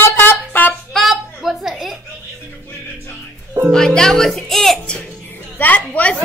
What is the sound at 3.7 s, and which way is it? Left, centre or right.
Music, centre.